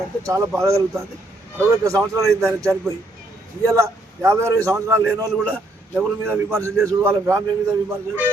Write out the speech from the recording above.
అంటే చాలా బాధ కలుగుతుంది. 61 సంవత్సరాలు అయింది ఆయన చనిపోయి. ఇవాళ 50-60 సంవత్సరాలు లేని వాళ్ళు కూడా నెహ్రూ మీద విమర్శలు చేసుడు, వాళ్ళ ఫ్యామిలీ మీద విమర్శలు.